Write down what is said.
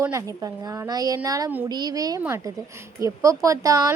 நினைப்பேங்க. ஆனால் என்னால் முடியவே மாட்டுது. எப்போ பார்த்தாலும்.